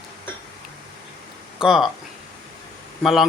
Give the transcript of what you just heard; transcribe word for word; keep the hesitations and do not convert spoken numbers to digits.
ก็ มาลอง